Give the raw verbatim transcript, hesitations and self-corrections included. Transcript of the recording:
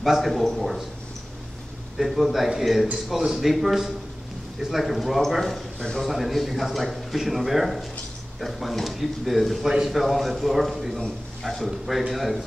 Basketball courts. They put like, uh, it's called slippers. It's like a rubber that goes underneath. It has like cushion of air that when people, the, the players fell on the floor, they don't actually break, you know, it's